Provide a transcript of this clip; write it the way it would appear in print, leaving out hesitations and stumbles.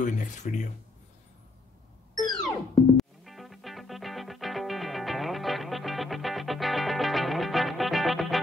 In next video.